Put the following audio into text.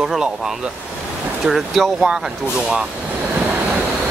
都是老房子，就是雕花很注重啊。